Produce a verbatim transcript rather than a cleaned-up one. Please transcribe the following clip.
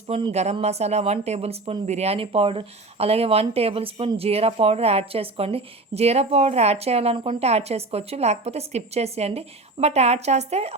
Spoon garam masala, one table spoon biryani powder, అలాగే one table spoon జీరా powder add చేసుకోండి. జీరా powder add చేయాలనుకుంటే add చేసుకోవచ్చు, లేకపోతే skip చేసేయండి. బట్ యాడ్ చేస్తే.